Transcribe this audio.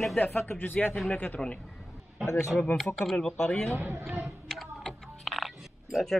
نبدأ فك بجزئيات الميكاترونيك. هذا يا شباب بنفك قبل البطارية. لا.